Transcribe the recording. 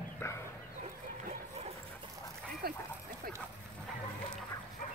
Ven, Coito, ven, Coito.